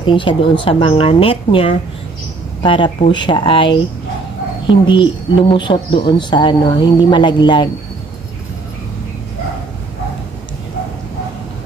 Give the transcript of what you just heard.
Siya doon sa mga net niya para po siya ay hindi lumusot doon sa ano, hindi malaglag.